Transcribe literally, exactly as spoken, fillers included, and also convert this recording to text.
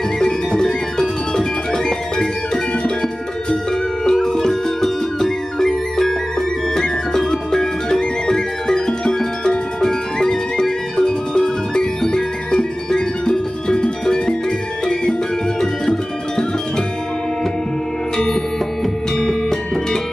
(no speech)